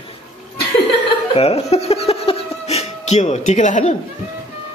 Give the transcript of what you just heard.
के हो, ठिकै लागेन?